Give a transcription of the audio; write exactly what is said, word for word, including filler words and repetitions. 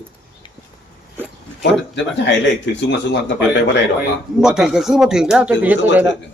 เพราะเดี๋ยวมันจะให้เลขถึงสูงกว่าสูงกว่าก็เป็นไปบ่ได้ดอกเนาะ บ่ถือก็คือบ่ถือแล้วจะสิเฮ็ดได้แล้ว